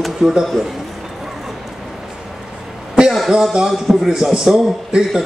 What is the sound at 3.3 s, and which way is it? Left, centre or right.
Speech, centre.